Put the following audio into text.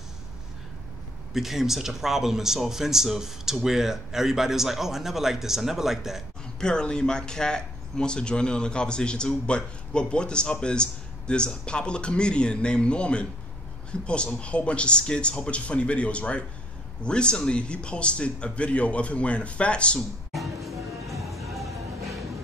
Became such a problem and so offensive to where everybody was like, oh, I never liked this, I never liked that. Apparently my cat wants to join in on the conversation too, but what brought this up is there's a popular comedian named Norman. He posts a whole bunch of skits, a whole bunch of funny videos, right? Recently, he posted a video of him wearing a fat suit.